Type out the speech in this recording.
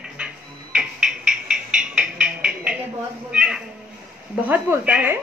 पहले बहुत बोलता था। बहुत बोलता है।